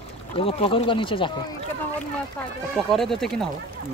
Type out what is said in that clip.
एगो पकड़ू का नीचे जाके। कितना बहुत मस्त आ। पकड़े देते कि ना हो?